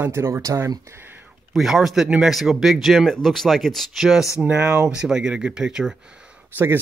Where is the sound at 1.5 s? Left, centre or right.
Centre.